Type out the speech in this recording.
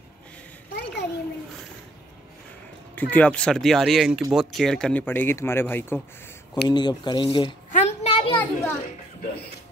क्योंकि अब सर्दी आ रही है, इनकी बहुत केयर करनी पड़ेगी तुम्हारे भाई को। कोई नहीं, अब करेंगे। मैं भी आ जाऊंगा।